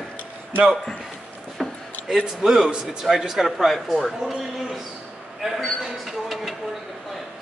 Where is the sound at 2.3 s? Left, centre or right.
Centre.